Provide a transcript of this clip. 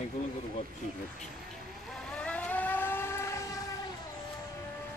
Încolo încă 4-5 metri.